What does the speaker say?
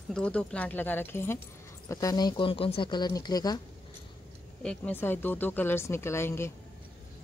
दो दो प्लांट लगा रखे हैं, पता नहीं कौन कौन सा कलर निकलेगा। एक में शायद दो दो कलर्स निकल आएंगे।